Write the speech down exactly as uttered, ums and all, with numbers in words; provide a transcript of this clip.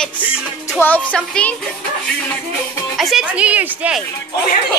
It's twelve something. I said it's New Year's Day. Oh,